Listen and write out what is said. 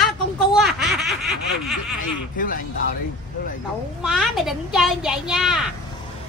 Con cua. Thiếu lại tờ đi, thiếu lại. Đủ má mày đừng chơi vậy nha.